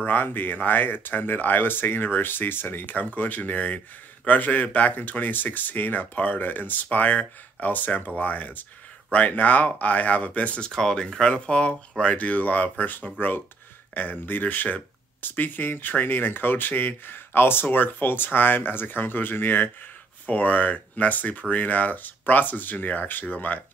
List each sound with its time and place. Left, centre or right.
0.0 s speech: left
10.6 s speech: centre; by 23.6 s left